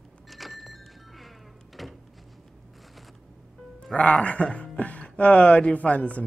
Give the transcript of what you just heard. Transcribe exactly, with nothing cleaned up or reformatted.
Rawr. Oh, I do find this